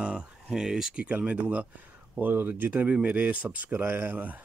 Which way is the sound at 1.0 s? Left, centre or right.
Centre.